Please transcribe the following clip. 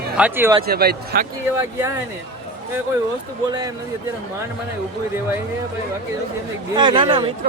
સાચી વાત છે ભાઈ, થાકી એવા ગયા હે ને કે કોઈ વસ્તુ બોલાય એમ નથી. અત્યારે માંડ માંડ ઊભું રહેવાય છે ભાઈ, બાકી પછી એમ ના ના મિત્રો.